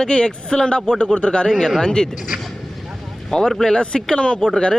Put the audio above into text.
எக்ஸலண்ட்டாக போட்டு கொடுத்துருக்காரு இங்கே ரஞ்சித். பவர் பிளேயில் சிக்கனமாக போட்டிருக்காரு.